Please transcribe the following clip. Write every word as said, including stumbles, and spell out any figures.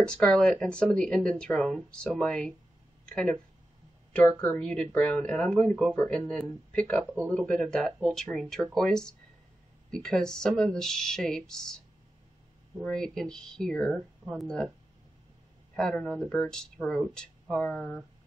Scarlet and some of the Indanthrone, so my kind of darker muted brown, and I'm going to go over and then pick up a little bit of that ultramarine turquoise because some of the shapes right in here on the pattern on the bird's throat are